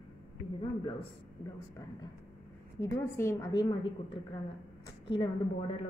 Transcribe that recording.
இதுதான் blouse. Blouse பாருங்கள், இதுவும் சேம் அதே மாதிரி கொடுத்துருக்குறாங்க. கீழே வந்து பார்டரில்.